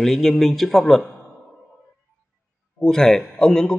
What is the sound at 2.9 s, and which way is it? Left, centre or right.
Speech, centre.